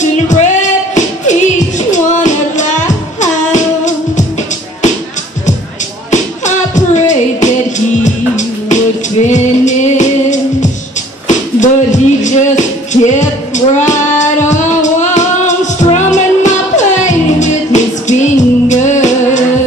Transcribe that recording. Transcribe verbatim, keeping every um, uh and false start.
And read each one aloud. I prayed that he would finish, but he just kept right on strumming my pain with his fingers.